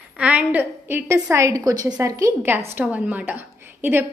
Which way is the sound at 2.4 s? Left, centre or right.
Right.